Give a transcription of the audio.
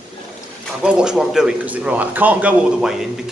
I've got to watch what I'm doing because, right, I can't go all the way in because